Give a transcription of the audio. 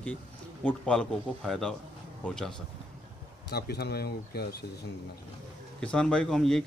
कि ऊँट पालकों को फ़ायदा पहुंचा सकें। आप किसान भाइयों को क्या सजेशन देना चाहेंगे? किसान भाई को हम ये